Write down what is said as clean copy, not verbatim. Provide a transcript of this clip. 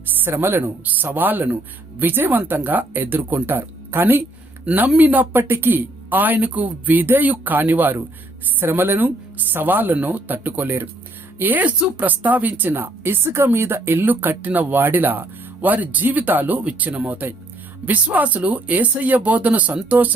శ్రమలను, సవాళ్లను విజయవంతంగా ఎదుర్కొంటారు. కానీ నమ్మినప్పటికీ ఆయనకు విధేయు కానివారు శ్రమలను, సవాళ్లను తట్టుకోలేరు. యేసు ప్రస్తావించిన ఇసుక మీద ఇల్లు కట్టిన వాడిలా వారి జీవితాలు విచ్ఛిన్నమవుతాయి. విశ్వాసులు యేసయ్య బోధను సంతోష.